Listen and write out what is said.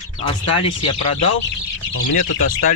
Остались, я продал, а у меня тут остались.